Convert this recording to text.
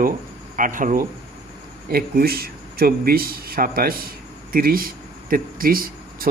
18, 21, 24, 27, 30, 33।